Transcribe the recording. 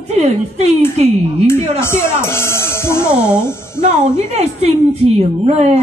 见时机。对啦对啦，本王哪有彼个心情呢？